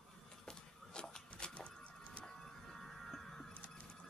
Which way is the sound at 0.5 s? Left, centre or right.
Centre.